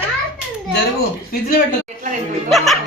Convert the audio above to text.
జరుగు, ఫ్రిడ్జ్ లో పెట్టు.